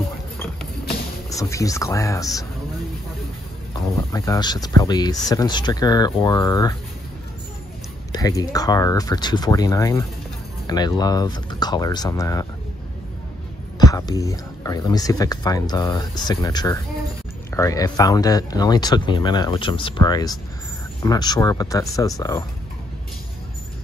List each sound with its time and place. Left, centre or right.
1.3 s speech: centre
3.9 s speech: centre
8.1 s speech: centre
13.7 s speech: centre